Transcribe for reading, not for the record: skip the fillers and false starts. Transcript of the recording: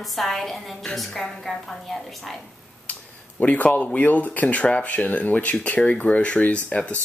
Side and then just Grandma and Grandpa on the other side. What do you call the wheeled contraption in which you carry groceries at the